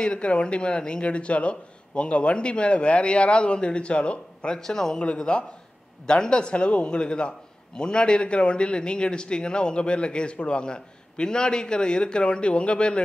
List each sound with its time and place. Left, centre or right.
0.0 s a man's voice: left
4.6 s a man's voice: centre
4.9 s a man's voice: left